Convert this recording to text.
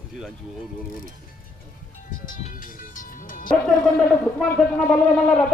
Sukumar ಶೆಟ್ಟನ ಬಲ್ಲದ Mallya.